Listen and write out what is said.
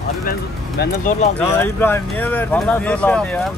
Abi benden zorla aldı ya. Ya İbrahim niye verdiniz? Niye şey Vallahi zorla aldı ya.